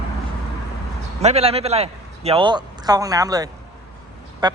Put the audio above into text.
ไม่เป็นไร ไม่เป็นไร เดี๋ยวเข้าห้องน้ำเลย แป๊บ